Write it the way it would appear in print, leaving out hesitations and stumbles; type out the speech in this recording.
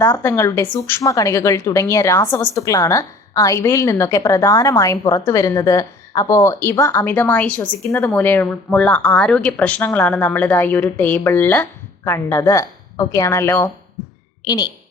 പദാർത്ഥങ്ങളുടെ സൂക്ഷ്മ കണികകൾ തുടങ്ങിയ രാസവസ്തുക്കളാണ് ഇവയിൽ നിന്നൊക്കെ പ്രധാനമായും പുറത്തു വരുന്നത്. അപ്പോൾ ഇവ അമിതമായി ശ്വസിക്കുന്നത് മൂലമുള്ള ആരോഗ്യ പ്രശ്നങ്ങളാണ് നമ്മളിതാ ഈ ഒരു ടേബിളിൽ കണ്ടത്. ഓക്കെ ആണല്ലോ. ഇനി